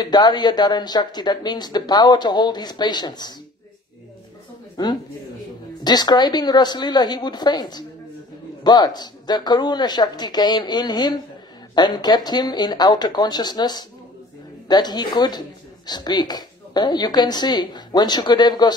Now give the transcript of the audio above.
Dhairya Dharan Shakti, that means the power to hold his patience. Describing Raslila, he would faint. But the Karuna Shakti came in him and kept him in outer consciousness that he could speak. You can see when Shukadev.